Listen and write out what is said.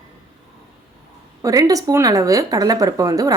ஒரு 2 ஸ்பூன் அளவு கடலைப்பருப்பை வந்து ஒரு